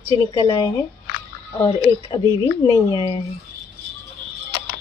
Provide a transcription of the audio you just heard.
बच्चे निकल आए हैं और एक अभी भी नहीं आया है।